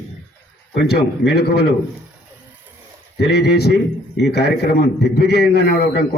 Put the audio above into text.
కొంచెం మెలకువలు తెలియజేసి ఈ కార్యక్రమం దిగ్విజయంగా నడవటం.